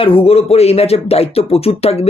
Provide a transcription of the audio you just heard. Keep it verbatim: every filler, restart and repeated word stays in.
আর হুগোর ওপরে এই ম্যাচে দায়িত্ব প্রচুর থাকবে।